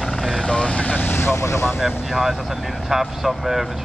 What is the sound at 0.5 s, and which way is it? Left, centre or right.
Speech, left.